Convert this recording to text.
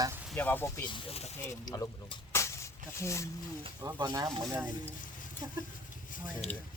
อย่าว่าบ่เป็นเด้อ มันก็แพงอยู่ เอาลง ลง กะแพงอยู่ เออ บ่น้ำมันนี่ เออ